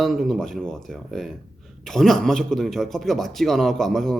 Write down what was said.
정도 마시는 것 같아요. 예. 전혀 안 마셨거든요. 제가 커피가 맞지가 않아갖고 안 마셨.